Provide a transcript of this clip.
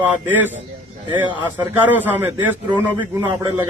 આ દેશ એ આ સરકારો સામે દેશદ્રોહનો બી ગુનો આપણે.